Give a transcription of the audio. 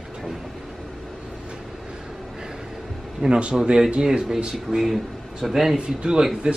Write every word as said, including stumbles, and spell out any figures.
You know, so the idea is basically, so then if you do like this.